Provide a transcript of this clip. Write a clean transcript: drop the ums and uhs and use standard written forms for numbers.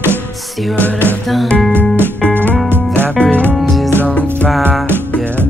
See what I've done. That bridge is on fire.